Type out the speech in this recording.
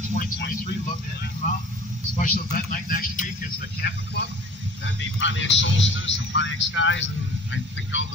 2023. Love to have you come out. Special event night next week is the Kappa Club. That'd be Pontiac Solstice and Pontiac Skies, and I think all the